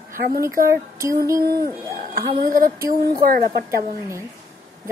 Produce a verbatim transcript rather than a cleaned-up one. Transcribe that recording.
হারমোনিকার tuning, harmonica তো tune করার ব্যাপার তেমন নেই।